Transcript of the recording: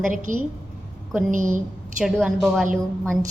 అందరికీ కొన్ని చెడు అనుభవాలు, మంచి.